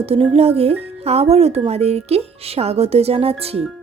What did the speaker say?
নতুন ব্লগে আবারও তোমাদেরকে স্বাগত জানাচ্ছি।